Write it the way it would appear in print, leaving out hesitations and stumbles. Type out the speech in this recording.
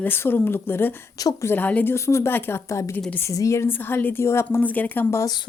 Ve sorumlulukları çok güzel hallediyorsunuz. Belki hatta birileri sizin yerinize hallediyor yapmanız gereken bazı